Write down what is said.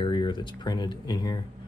Barrier that's printed in here.